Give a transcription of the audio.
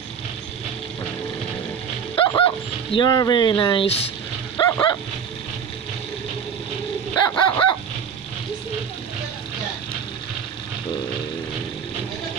You're very nice.